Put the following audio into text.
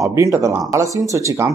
அப்படின்றதெல்லாம் பல சீன்ஸ் வச்சு.